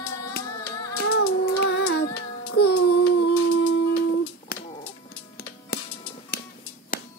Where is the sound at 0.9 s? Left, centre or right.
Left.